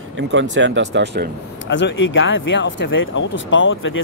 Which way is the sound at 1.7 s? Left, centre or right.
Left.